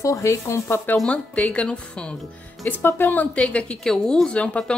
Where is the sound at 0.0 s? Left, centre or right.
Centre.